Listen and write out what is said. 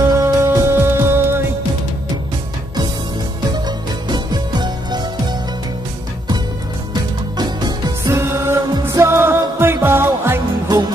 Sương gió với bao anh hùng.